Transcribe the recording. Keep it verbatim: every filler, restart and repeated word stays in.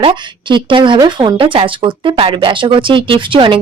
ঠিকঠাকভাবে ফোনটা চার্জ করতে পারবে। আশা করছি এই টিপসটি অনেক।